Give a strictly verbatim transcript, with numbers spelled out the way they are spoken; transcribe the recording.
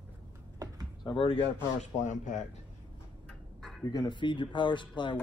So I've already got a power supply unpacked. You're gonna feed your power supply.